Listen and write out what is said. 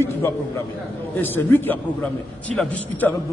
Qui doit programmer. Et c'est lui qui a programmé. S'il a discuté avec